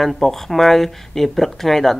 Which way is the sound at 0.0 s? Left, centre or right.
Centre.